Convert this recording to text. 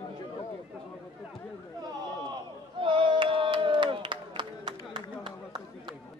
Che ha preso la 14ª.